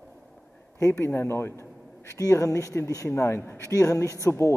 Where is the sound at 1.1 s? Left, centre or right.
Left.